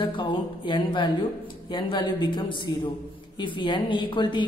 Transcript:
The count n value becomes 0. If n equal to